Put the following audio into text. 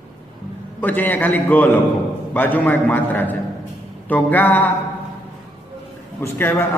પછી અહીંયા ખાલી ગ લખો, બાજુમાં એક માત્રા છે તો ગા. ઉસકે.